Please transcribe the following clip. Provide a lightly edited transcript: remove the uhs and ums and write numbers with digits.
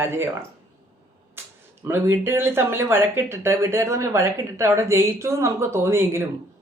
പരാജയമാണ്. നമ്മൾ വീട്ടുകളിൽ തമ്മിൽ വഴക്കിട്ടിട്ട്, വീട്ടുകാർ തമ്മിൽ വഴക്കിട്ടിട്ട് അവിടെ ജയിച്ചു എന്ന് നമുക്ക് തോന്നിയെങ്കിലും.